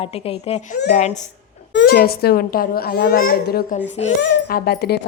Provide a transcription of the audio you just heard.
పాటకైతే dance చేస్తూ ఉంటారు. అలా వాళ్ళిద్దరూ కలిసి ఆ బర్త్డే.